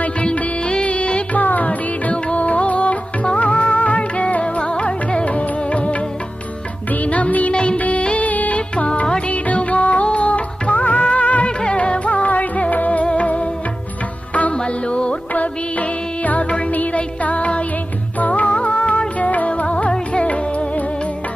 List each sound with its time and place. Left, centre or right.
0.7 s music: left
1.4 s music: left
7.0 s music: left
7.5 s music of bollywood: left
7.8 s music: left
9.3 s music of bollywood: left
11.6 s music: left
14.8 s music: left
16.2 s music: left